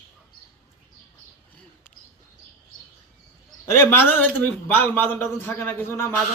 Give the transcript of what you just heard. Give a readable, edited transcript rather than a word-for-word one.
আরে মাজন তুমি বাল মাজন টাজন থাকে না কিছু না মাজন।